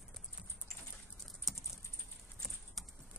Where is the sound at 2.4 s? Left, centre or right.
Centre.